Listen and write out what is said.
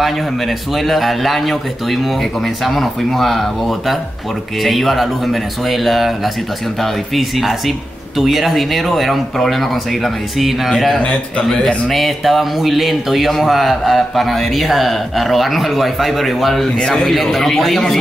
Años en Venezuela, al año que estuvimos, que comenzamos, nos fuimos a Bogotá porque se iba la luz en Venezuela, la situación estaba difícil. Así tuvieras dinero, era un problema conseguir la medicina. Internet, tal vez. El internet estaba muy lento, íbamos a panaderías a robarnos el wifi, pero igual era muy lento, no podíamos.